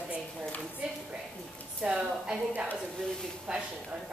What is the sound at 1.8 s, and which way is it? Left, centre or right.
A woman's voice, centre.